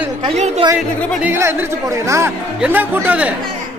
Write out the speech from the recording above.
கையெழுத்து வாங்கிட்டு இருக்கிறப்ப நீங்களே எந்திரிச்சு போனீங்கன்னா என்ன கூட்டம் அது?